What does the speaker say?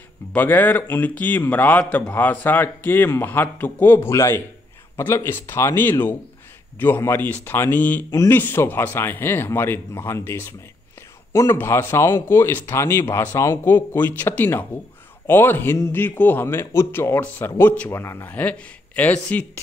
बगैर उनकी मातृभाषा के महत्व को भुलाए। मतलब स्थानीय लोग, जो हमारी स्थानीय 1900 भाषाएं हैं हमारे महान देश में, उन भाषाओं को, स्थानीय भाषाओं को कोई क्षति ना हो और हिंदी को हमें उच्च और सर्वोच्च बनाना है, ऐसी।